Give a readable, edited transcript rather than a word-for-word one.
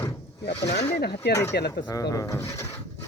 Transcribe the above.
ते आपण आणले ना हत्यार आहे त्याला तसं करून. हां.